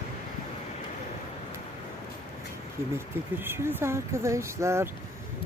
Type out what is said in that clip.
Yemekte görüşürüz arkadaşlar.